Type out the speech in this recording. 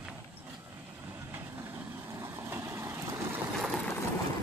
(no speech)